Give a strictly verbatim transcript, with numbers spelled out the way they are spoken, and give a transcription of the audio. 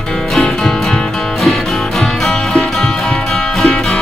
(no speech)